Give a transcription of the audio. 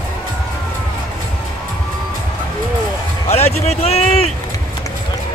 Allez, Dimitri!